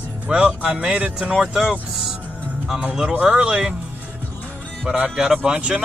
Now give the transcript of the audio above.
Well, I made it to North Oaks. I'm a little early, but I've got a bunch of